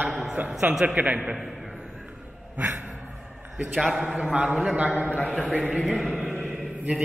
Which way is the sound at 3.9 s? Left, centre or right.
Centre.